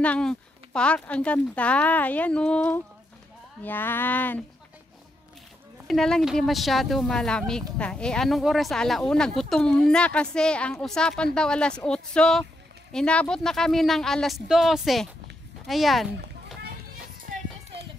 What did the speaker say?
Ng park. Ang ganda. Ayan oh. Yan. Na lang hindi masyado malamig ta. Eh anong oras? Alauna. Gutom na kasi ang usapan daw alas 8. Inabot na kami ng alas 12. Ayan.